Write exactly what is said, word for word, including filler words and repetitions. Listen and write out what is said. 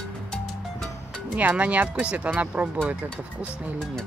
Не, она не откусит, она пробует, это вкусно или нет.